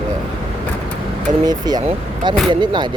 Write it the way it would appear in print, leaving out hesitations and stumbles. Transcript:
ก็จะมีเสียงป้ายทะเบียนนิดหน่อย